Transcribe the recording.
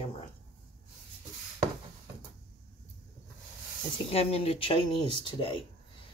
Camera. I think I'm into Chinese today.